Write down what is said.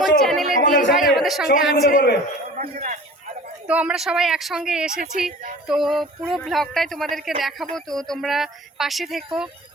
চ্যানেলের দিদি ভাই আমাদের সঙ্গে আছে। তো আমরা সবাই একসঙ্গে এসেছি। তো পুরো ব্লগটাই তোমাদেরকে দেখাবো, তো তোমরা পাশে থেকো।